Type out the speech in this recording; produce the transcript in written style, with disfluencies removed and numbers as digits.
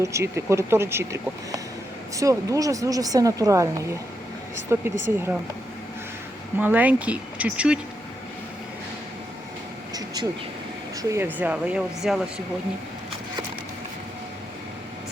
Correttore citrico. Все, дуже-дуже все натуральне є. 150 грам. Маленький, чуть-чуть. Чуть-чуть. Що я взяла? Я от взяла сьогодні.